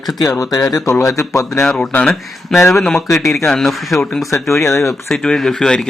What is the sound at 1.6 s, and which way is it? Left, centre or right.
A man's voice, centre.